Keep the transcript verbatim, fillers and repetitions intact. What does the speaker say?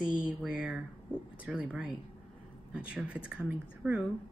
See where, ooh, it's really bright. Not sure if it's coming through.